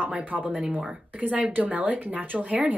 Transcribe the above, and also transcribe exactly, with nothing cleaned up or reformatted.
My problem anymore because I have Domelic natural hair enhancer.